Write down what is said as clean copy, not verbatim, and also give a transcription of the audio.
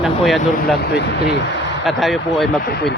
Ng Kuya Nur Vlog 23. At tayo po ay magkukwento.